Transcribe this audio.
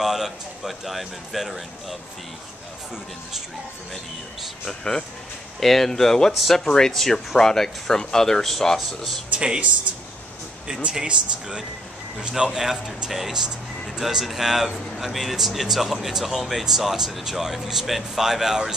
Product, but I'm a veteran of the food industry for many years. Uh-huh. And what separates your product from other sauces? Taste. It tastes good. There's no aftertaste. It doesn't have, I mean, it's a homemade sauce in a jar. If you spend 5 hours